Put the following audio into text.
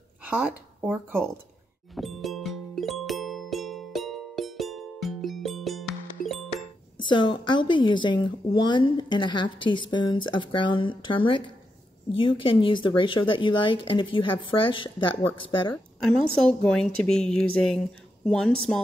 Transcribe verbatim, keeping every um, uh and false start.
Hot or cold. So I'll be using one and a half teaspoons of ground turmeric. You can use the ratio that you like, and if you have fresh, that works better. I'm also going to be using one small